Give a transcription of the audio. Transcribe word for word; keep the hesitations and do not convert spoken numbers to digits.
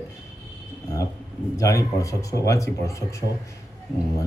આપ જાણી પણ શકશો, વાંચી પણ શકશો.